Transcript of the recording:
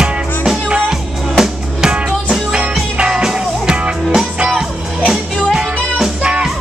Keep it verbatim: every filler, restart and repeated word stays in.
Stay away, don't you invade my home. Best off if you hang outside.